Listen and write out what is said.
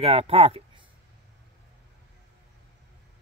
Got a pocket.